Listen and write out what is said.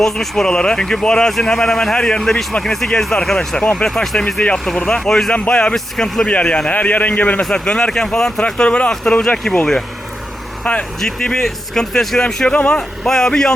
Bozmuş buraları. Çünkü bu arazinin hemen hemen her yerinde bir iş makinesi gezdi arkadaşlar. Komple taş temizliği yaptı burada. O yüzden bayağı bir sıkıntılı bir yer yani. Her yer engebeli, mesela dönerken falan traktör böyle aktarılacak gibi oluyor. Ha, ciddi bir sıkıntı teşkil eden bir şey yok ama bayağı bir yan.